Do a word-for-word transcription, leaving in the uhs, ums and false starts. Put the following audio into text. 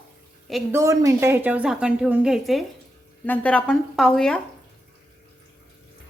एक दोन मिनटं ह्याच्यावर झाकण ठेवून घ्यायचे, नंतर आपण पाहूया.